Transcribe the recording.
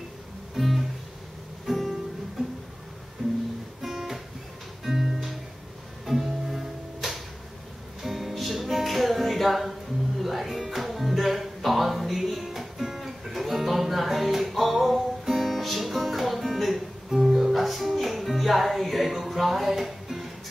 ฉันไม่เคยดังและยังคงเดินตอนนี้ หรือว่าตอนไหนโอ้ ฉันก็คนหนึ่งก็รักฉันยิ่งใหญ่ใหญ่กว่าใคร